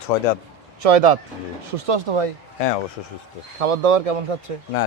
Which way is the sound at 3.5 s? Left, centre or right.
Right.